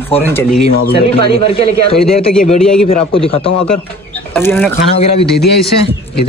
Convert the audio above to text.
फौरन चली गई वहाँ पर बैठने के लिए। पानी भर के लेके आना। थोड़ी देर तक ये बैठ जाएगी, फिर आपको दिखाता हूँ आकर। अभी हमने खाना वगैरह भी दे दिया इसे। ये।